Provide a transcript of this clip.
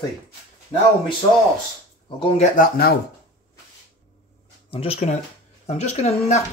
Now my sauce. I'll go and get that now. I'm just gonna nap.